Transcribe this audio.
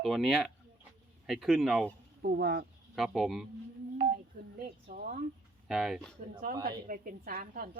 ตัวเนี้ย ให้ขึ้นเอา ปู่บอก ครับผม ให้ขึ้นเลขสอง ใช่ ขึ้นสองก็จะไปเป็นสามท่อน